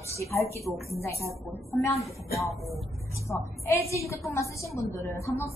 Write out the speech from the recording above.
밝기도 굉장히 밝고 선명하기도 선명하고, 그래서 LG 휴대폰만 쓰신 분들은 삼성.